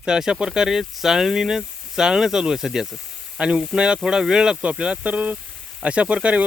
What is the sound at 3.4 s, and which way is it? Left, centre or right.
Speech, centre.